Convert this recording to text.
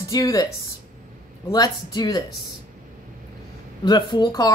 Do this. Let's do this. The Fool card.